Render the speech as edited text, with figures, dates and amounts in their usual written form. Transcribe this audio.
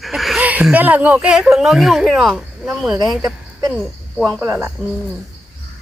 เฮ็ดละโงกก็เฮ็ดเผิงนกยุงพี่น้องน้ำมือก็ยังจะเป็นปวงไปแล้วล่ะนี่